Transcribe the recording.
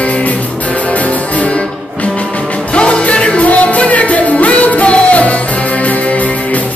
Don't get it wrong when you're getting real tough.